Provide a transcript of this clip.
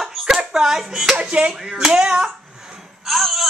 Crack fries, crack shake, yeah!